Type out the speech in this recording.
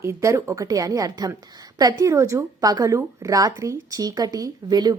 ఇద్దరు ఒకటే అని అర్థం. ప్రతిరోజు పగలు, రాత్రి, చీకటి, వెలుగు.